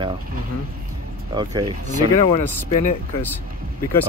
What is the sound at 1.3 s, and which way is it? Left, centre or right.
Speech, centre.